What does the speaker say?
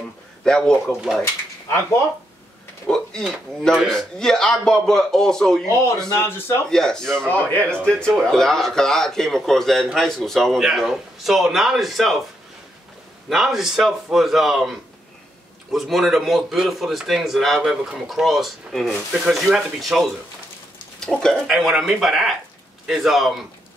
That walk of life. Akbar? Well, no, yeah, Akbar, but also you. Oh, the knowledge yourself? Yes. Oh, yeah, let's get to it. Cause I came across that in high school, so I want to know. So knowledge itself was one of the most beautiful things that I've ever come across because you have to be chosen. Okay. And what I mean by that is